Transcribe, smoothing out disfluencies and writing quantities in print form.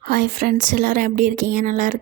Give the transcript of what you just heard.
Hi friends, எல்லோரும் எப்படி இருக்கீங்க? நல்லா.